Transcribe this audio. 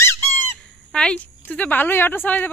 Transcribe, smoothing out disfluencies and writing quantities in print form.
I তুই তো ভালোই অটো চালাইতে।